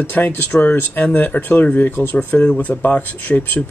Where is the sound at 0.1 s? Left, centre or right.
Left.